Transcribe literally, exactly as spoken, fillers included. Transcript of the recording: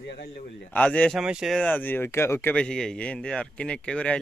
আজ এ সমস্যা, আজ ওকে ওকে বেশি গিয়ে ইন্দি আর কিনে কে করে।